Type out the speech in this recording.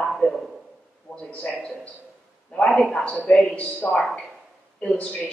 That bill was accepted. Now, I think that's a very stark illustration.